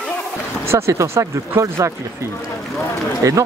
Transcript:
Ça, c'est un sac de colza Clearfield. Et